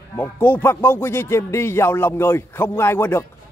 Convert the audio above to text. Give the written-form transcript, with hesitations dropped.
Một cú phát bóng của Chí Chim đi vào lòng người, không ai qua được.